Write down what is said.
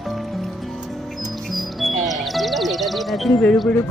সারাদিন বেরু বেরু।